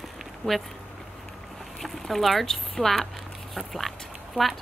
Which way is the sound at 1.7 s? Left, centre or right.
Centre.